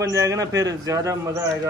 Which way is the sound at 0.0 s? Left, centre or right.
Centre.